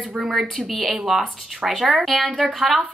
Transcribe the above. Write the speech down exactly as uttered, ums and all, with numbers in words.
Rumored to be a lost treasure, and they're cut off.